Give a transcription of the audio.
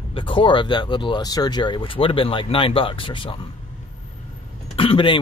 The core of that little surge area, which would have been like $9 or something. But anyway.